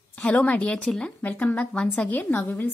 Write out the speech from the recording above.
Hello my dear children, welcome back once again. Now we will